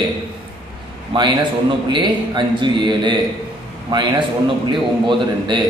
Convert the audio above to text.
Minus 1.57, minus 1.92.